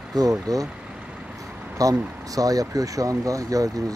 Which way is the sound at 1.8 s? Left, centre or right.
Right.